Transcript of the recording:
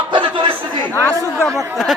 Chole esesi. Asuk ga bokta.